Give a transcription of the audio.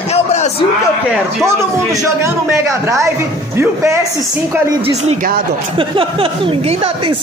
É o Brasil que eu quero. Todo mundo jogando Mega Drive e o PS5 ali desligado. Ninguém dá atenção.